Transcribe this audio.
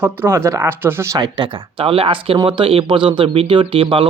17,860 টাকা। তাহলে আজকের মতো এই পর্যন্ত। ভিডিওটি ভালো।